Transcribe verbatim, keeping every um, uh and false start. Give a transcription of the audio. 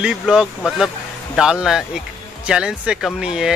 Daily vlog मतलब डालना एक चैलेंज से कम नहीं है।